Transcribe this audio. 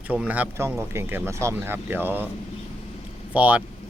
ชมนะครับ ช่องกอเก่งเกิดมาซ่อมนะครับ เดี๋ยว Ford